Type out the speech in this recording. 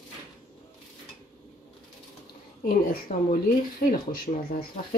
این استانبولی خیلی خوشمزه است و.